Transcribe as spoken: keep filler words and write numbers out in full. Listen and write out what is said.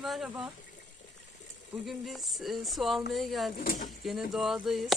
Merhaba. Bugün biz e, su almaya geldik. Gene doğadayız.